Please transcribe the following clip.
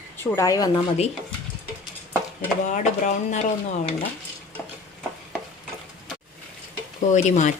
ചൂടായി വന്നാൽ മതി. ഒരുപാട് ബ്രൗൺ നിറമൊന്നും ആവണ്ട. കോരി മാറ്റാം.